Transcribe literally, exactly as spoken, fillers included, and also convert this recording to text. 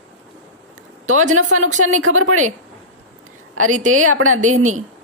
તો જ નફા નુકસાનની ખબર પડે. આ રીતે આપણા દેહની.